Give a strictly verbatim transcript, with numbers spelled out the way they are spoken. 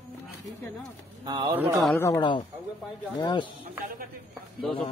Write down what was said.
ठीक है ना? हाँ और हल्का हल्का बढ़ाओ बस। दो सौ।